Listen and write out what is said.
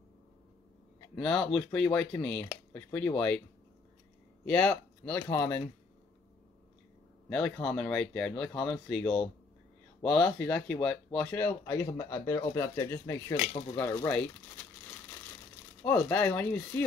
No, it looks pretty white to me. Looks pretty white. Yep, another common. Another common right there. Another common Fleegle. Well, that's exactly what... Well, should I guess I better open up there just to make sure the Funko got it right. Oh, the bag aren't even sealed.